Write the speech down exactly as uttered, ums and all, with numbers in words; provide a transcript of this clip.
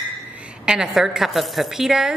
And a third cup of pepitas.